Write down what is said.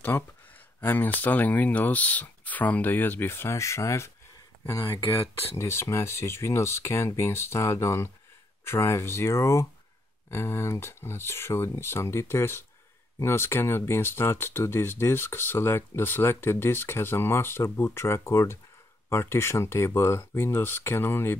Stop. I'm installing Windows from the USB flash drive and I get this message: Windows can't be installed on drive 0. And let's show some details. Windows cannot be installed to this disk. The selected disk has a master boot record partition table. Windows can only